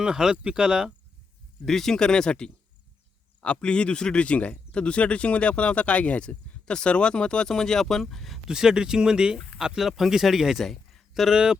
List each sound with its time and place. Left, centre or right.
0.0 s speech: centre
1.6 s speech: centre
8.4 s speech: centre